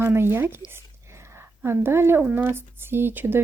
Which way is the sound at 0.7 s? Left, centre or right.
Right.